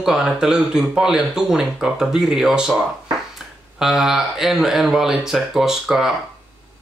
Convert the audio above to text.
Mukaan, että löytyy paljon tuning kautta viriosaa. En valitse, koska